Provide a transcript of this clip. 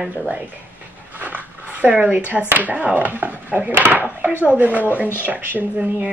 To like thoroughly test it out. Oh, here we go. Here's all the little instructions in here.